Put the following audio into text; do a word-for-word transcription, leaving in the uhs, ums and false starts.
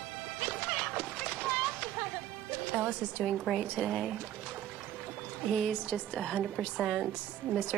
Ellis is doing great today. He's just one hundred percent Mister.